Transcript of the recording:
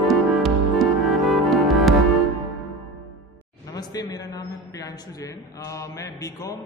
नमस्ते, मेरा नाम है प्रियांशु जैन। मैं बीकॉम।